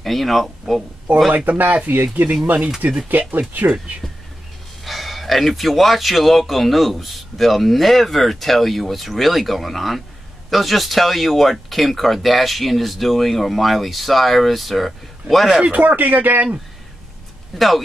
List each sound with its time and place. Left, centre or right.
0.0 s speech: centre
1.3 s speech: right
4.8 s speech: centre
15.6 s speech: right
17.6 s speech: centre